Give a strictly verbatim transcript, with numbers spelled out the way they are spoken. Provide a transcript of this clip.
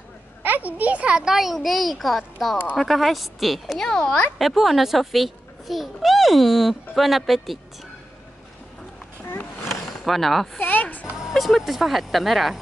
Äkki ise ainult lõigata. Väga hästi. Jaa. E buono, Sofi? Si. Mm, buon appetit. Vana ahv. Mis mõttes vahetame ära?